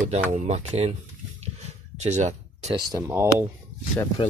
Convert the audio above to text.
Down back in, which is I test them all separately.